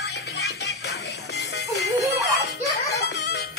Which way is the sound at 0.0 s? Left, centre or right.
Left.